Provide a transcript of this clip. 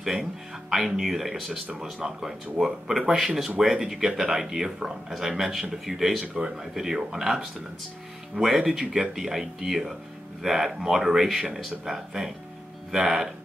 Thing, I knew that your system was not going to work. But the question is, where did you get that idea from? As I mentioned a few days ago in my video on abstinence, where did you get the idea that moderation is a bad thing? That